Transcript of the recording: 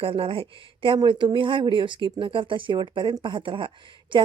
करणार आहे. त्यामुळे तुम्ही हा व्हिडिओ स्किप न करता शेवटपर्यंत पाहत राहा.